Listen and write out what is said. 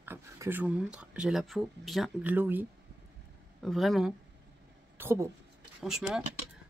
Hop, que je vous montre. J'ai la peau bien glowy. Vraiment, trop beau. Franchement.